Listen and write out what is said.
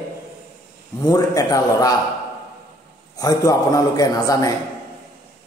মোৰ এটা ল'ৰা, হয়তো আপোনালোকে নাজানে।